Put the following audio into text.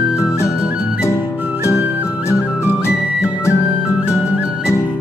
(no speech)